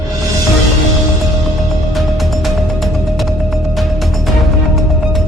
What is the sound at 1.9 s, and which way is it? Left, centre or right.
Music, centre.